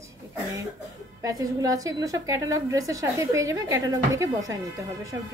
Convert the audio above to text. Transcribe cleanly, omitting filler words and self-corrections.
এখানে প্যাচেসগুলো আছে, এগুলো সব ক্যাটালগ ড্রেসের সাথে পেয়ে যাবে, ক্যাটালগ দেখে বসায় নিতে হবে সব।